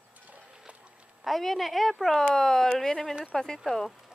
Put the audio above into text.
Ahí viene April, viene bien despacito.